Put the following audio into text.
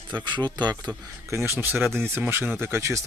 Так що так то. Звісно, всередині ця машина така чиста.